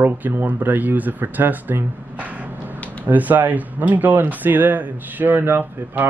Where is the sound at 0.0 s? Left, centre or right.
Right.